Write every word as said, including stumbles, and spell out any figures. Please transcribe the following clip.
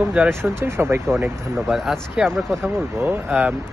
যারা শুনছেন সবাইকে অনেক ধন্যবাদ। আজকে আমরা কথা বলবো।